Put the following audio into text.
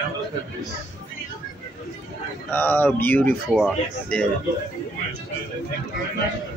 Oh, beautiful there.